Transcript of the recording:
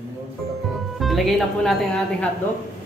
Ilagay na po natin ang ating hotdog.